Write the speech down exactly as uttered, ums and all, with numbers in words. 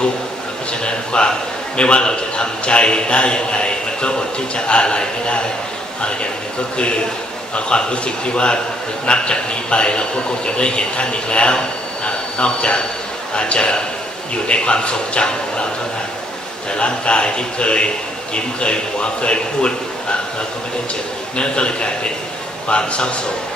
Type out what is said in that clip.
ทุกข์เพราะฉะนั้นความไม่ว่าเราจะทำใจได้ยังไงมันก็อดที่จะอาลัยไม่ได้ อย่างหนึ่งก็คือความรู้สึกที่ว่านับจากนี้ไปเราก็คงจะได้เห็นท่านอีกแล้ว นอกจากอาจจะอยู่ในความทรงจำของเราเท่านั้นแต่ร่างกายที่เคยยิ้มเคยหัวเคยพูดเราก็ไม่ได้เจออีกนั่นก็เลยกลายเป็นความเศร้าโศก